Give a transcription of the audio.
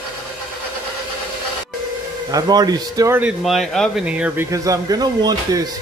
I've already started my oven here because I'm going to want this